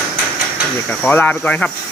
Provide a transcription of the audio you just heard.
นี่ก็ขอลาไปก่อนครับ